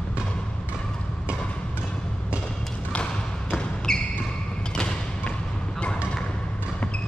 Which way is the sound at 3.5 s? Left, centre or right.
Centre.